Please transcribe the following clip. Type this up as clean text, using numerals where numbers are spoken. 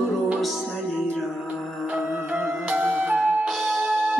살리라.